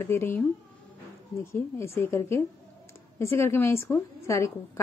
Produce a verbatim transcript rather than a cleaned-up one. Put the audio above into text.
दे रही हूँ। देखिए ऐसे करके ऐसे करके मैं इसको सारे को।